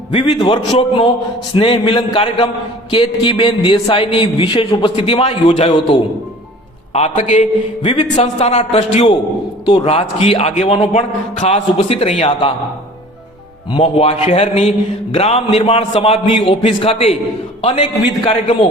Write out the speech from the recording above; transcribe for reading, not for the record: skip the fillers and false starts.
વિવિધ વર્કશોપનો સ્નેહ મિલન કાર્યક્રમ કેતકીબેન દેસાઈની વિશેષ ઉપસ્થિતિમાં યોજાયો હતો. આ તકે વિવિધ સંસ્થાના ટ્રસ્ટીઓ તો રાજકીય આગેવાનો પણ ખાસ ઉપસ્થિત રહ્યા હતા. મહુવા શહેરની ગ્રામ નિર્માણ સમાજની ઓફિસ ખાતે અનેકવિધ કાર્યક્રમો.